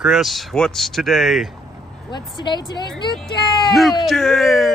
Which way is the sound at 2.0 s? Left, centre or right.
Centre.